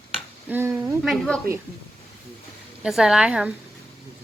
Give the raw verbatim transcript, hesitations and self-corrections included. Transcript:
อืม แม่นบ่ อย่าใส่ร้ายครับ